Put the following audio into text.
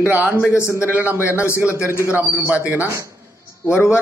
இன்று ஆன்மீக சிந்தனையில் நம்ம என்ன விஷயங்களை தெரிஞ்சுக்கிறோம் அப்படின்னு பார்த்தீங்கன்னா, ஒருவர்